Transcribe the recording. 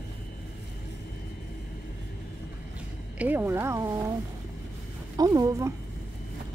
Et on l'a en mauve.